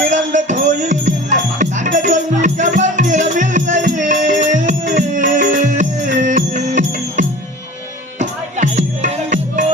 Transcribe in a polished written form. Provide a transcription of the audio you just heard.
கிடந்த கோயிலும் இல்லை, தங்க சொல்மிக்க மந்திரம் இல்லை.